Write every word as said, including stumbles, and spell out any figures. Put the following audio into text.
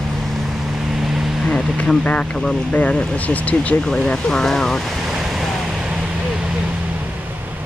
I had to come back a little bit. It was just too jiggly that far out.